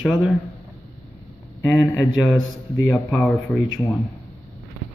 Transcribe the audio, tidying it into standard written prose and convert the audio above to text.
Other and adjust the power for each one.